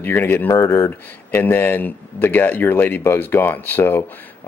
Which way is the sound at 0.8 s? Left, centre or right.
Left.